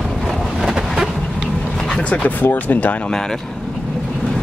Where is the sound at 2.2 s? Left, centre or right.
Left.